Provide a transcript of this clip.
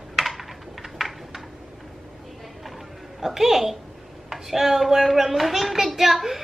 Okay, so we're removing the dough.